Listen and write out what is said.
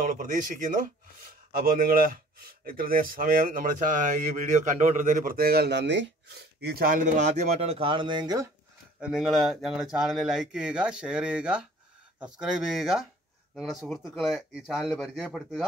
നമ്മൾ പ്രതീക്ഷിക്കുന്നു. അപ്പോൾ നിങ്ങൾ ഇത്ര സമയം നമ്മുടെ ഈ വീഡിയോ കണ്ടുകൊണ്ടിരുന്നതിന് പ്രത്യേകം നന്ദി. ഈ ചാനൽ നിങ്ങൾ ആദ്യമായിട്ടാണ് കാണുന്നതെങ്കിൽ നിങ്ങൾ ഞങ്ങളുടെ ചാനൽ ലൈക്ക് ചെയ്യുക, ഷെയർ ചെയ്യുക, സബ്സ്ക്രൈബ് ചെയ്യുക, നിങ്ങളുടെ സുഹൃത്തുക്കളെ ഈ ചാനൽ പരിചയപ്പെടുത്തുക.